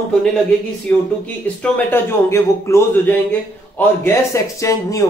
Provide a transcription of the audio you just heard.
होने लगेगी CO2 की, स्टोमेटा जो होंगे वो क्लोज हो जाएंगे और गैस एक्सचेंज नहीं हो।